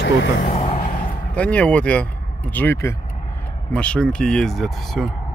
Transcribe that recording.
Что-то. Да не, вот я в джипе. Машинки ездят, все.